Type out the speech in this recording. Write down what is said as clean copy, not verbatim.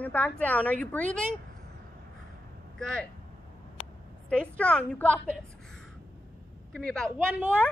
It back down. Are you breathing? Good. Stay strong. You got this. Give me about one more.